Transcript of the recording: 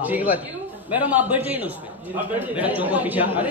ठीक बात। मैडम आप बैठ जाइए ना उस पर। मैडम चौको पीछे।